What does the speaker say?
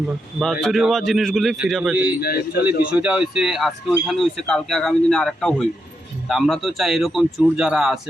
বা চুরি হওয়া জিনিসগুলি ফিরে পাইতে। অ্যাকচুয়ালি বিষয়টা হয়েছে, আজকে ওইখানে হয়েছে, কালকে আগামী দিনে আরেকটাও হইব। তা আমরা তো চাই এরকম চোর যারা আছে।